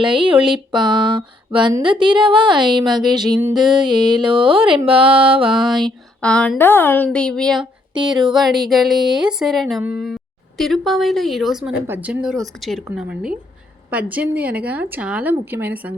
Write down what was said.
ஒளிப்பா வந்து திரவாய் மகிழ்ந்து ஏலோரெம்பாவாய். ఆండాళ్ దివ్య తిరువడిగళే శరణం. తిరుప్పావైలో ఈరోజు మనం 18వ రోజుకు చేరుకున్నామండి. 18 అనగా చాలా ముఖ్యమైన సంఖ్య.